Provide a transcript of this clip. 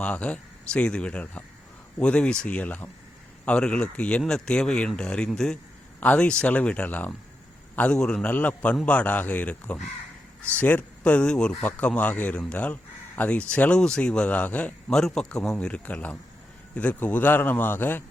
செய்துவிடலாம், உதவி செய்யலாம். அவர்களுக்கு என்ன தேவை என்று அறிந்து அதை செலவிடலாம். அது ஒரு நல்ல பண்பாடாக இருக்கும். சேர்ப்பது ஒரு பக்கமாக இருந்தால் அதை செலவு செய்வதாக மறுபக்கமும் இருக்கலாம். இதற்கு உதாரணமாக.